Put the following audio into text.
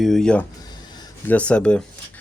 Я для себе.